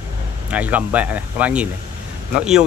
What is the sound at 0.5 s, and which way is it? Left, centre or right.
Speech, centre.